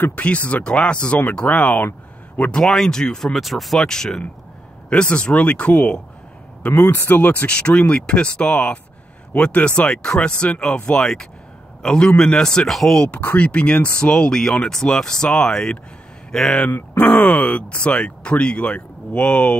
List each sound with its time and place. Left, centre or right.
0.0 s speech: left
2.6 s speech: centre
3.3 s speech: centre; by 5.9 s left
6.6 s a man's voice: left; by 13.1 s centre
13.1 s speech: left; by 16.6 s centre
16.6 s speech: left